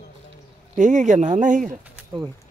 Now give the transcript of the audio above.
Hige gena, na hige. Okay.